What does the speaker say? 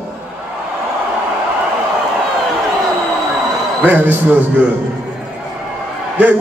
Man, this feels good. Yeah.